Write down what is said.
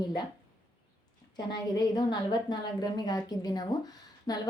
ಇಲ್ಲ, ಚೆನ್ನಾಗಿದೆ. ಇದು 44 ಗ್ರಾಮಿಗೆ ಹಾಕಿದ್ವಿ ನಾವು.